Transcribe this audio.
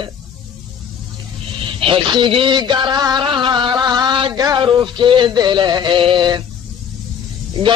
Xirsigii garaaraha lahaa gaarufkeedele.